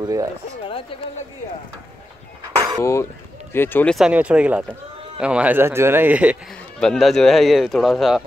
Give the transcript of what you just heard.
यार। तो ये चोलिस्तानी बछड़े खिलाते हैं हमारे साथ जो है ना, ये बंदा जो है ये थोड़ा सा।